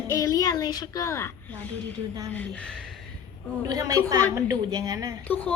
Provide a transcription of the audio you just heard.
เอเลี่ยนเลยชักเกอร์อะ เราดูดิดูหน้ามันดิ ดูทำไม ทุกคน ปากมันดูดอย่างนั้นน่ะ ทุกคน